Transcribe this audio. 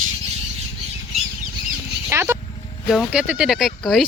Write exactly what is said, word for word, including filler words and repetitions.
આ તો જો હું કહેતી હતી ને કંઈક કહીશ.